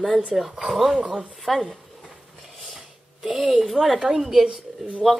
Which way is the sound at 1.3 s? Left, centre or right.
Centre.